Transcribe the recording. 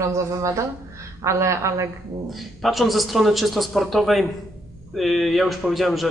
Brązowy medal, ale Patrząc ze strony czysto sportowej, ja już powiedziałem, że